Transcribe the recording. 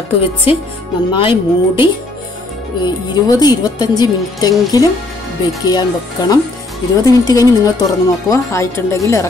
വെച്ച് നന്നായി മൂടി 20-25 മിനിറ്റെങ്കിലും ബേക്ക് ചെയ്യാൻ വെക്കണം. 20 മിനിറ്റ് കഴിഞ്ഞ് നിങ്ങൾ തുറന്ന് നോക്കുക. ആയിട്ടുണ്ടെങ്കിൽ.